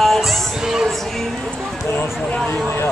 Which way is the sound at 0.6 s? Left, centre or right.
Centre.